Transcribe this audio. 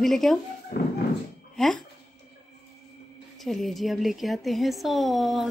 भी लेके आओ हैं। चलिए जी, अब लेके आते हैं सॉस।